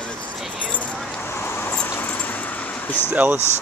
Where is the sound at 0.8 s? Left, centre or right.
Centre.